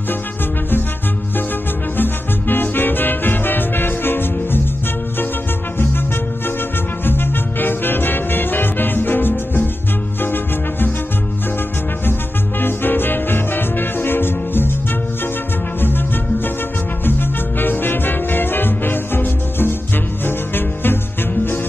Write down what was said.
(no speech)